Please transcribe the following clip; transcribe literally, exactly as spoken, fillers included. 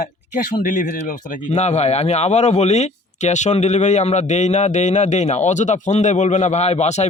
Cash on ডেলিভারির ব্যবস্থাটা কি? না ভাই, আমি আবারও বলি, cash on delivery আমরা দেই না, দেই না, দেই না। অযথা ফোন দিয়ে বলবে না ভাই বাসায়।